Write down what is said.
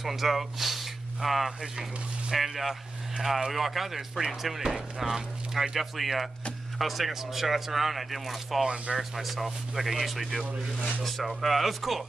One's out, as usual. And we walk out there, it's pretty intimidating. I definitely, I was taking some shots around. I didn't want to fall and embarrass myself like I usually do. So it was cool.